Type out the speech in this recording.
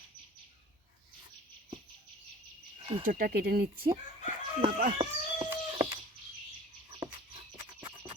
ইঁচড়টা কেটে নিচ্ছি। বাবা।